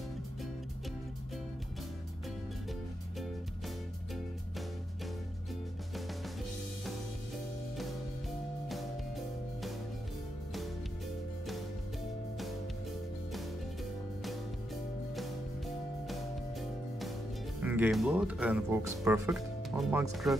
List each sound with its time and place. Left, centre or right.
8.6 s music: centre
17.6 s speech: centre